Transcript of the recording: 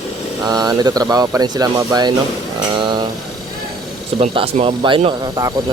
Nagtatrabaho pa rin sila, mga bayan, no. Sobrang taas, mga babae, no, nakakatakot na.